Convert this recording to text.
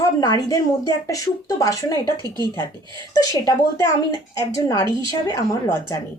সব নারীদের মধ্যে একটা সুপ্ত বাসনা এটা থেকেই থাকে। তো সেটা বলতে আমি একজন নারী হিসাবে আমার লজ্জা নেই।